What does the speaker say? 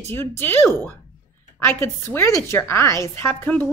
You do? I could swear that your eyes have completely.